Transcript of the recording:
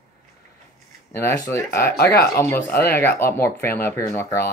And actually, I got almost, I think I got a lot more family up here in North Carolina.